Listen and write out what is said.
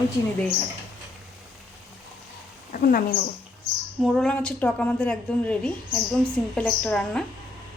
চিনি দেই না। এখন নামিয়ে নেবো। মোরলা মাছের টক আমাদের একদম রেডি, একদম সিম্পল একটা রান্না।